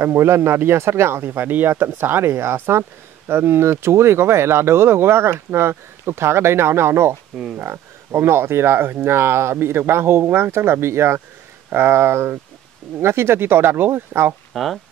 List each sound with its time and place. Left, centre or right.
0.0 s speech: right
14.5 s speech: centre